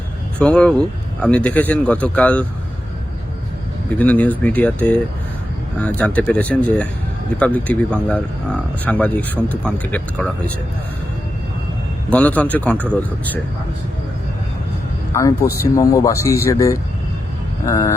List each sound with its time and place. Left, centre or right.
0.3 s speech: centre
3.9 s speech: centre
12.1 s speech: centre
15.7 s speech: centre